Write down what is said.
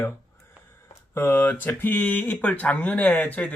제피 잎을 작년에 저희들이